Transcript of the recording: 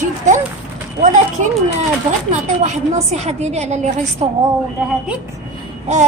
جدا، ولكن بغيت نعطي واحد النصيحة ديالي على les restaurants ولا هذيك.